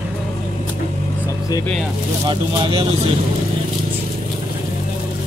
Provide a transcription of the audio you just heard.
सब सेठ है यहाँ, जो खाटू में आ गया वो सेठ।